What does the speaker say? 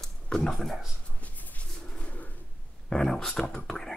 But nothing is. And it'll stop the bleeding.